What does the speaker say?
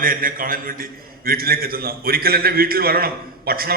എന്നെ കാണാൻ വേണ്ടി വീട്ടിലേക്ക് എത്തുന്ന, ഒരിക്കൽ എന്റെ വീട്ടിൽ വരണം, ഭക്ഷണം.